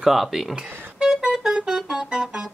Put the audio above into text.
Copying.